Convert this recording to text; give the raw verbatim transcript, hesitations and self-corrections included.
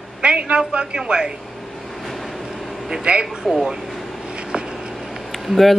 Ain't no fucking way. The day before. Girl.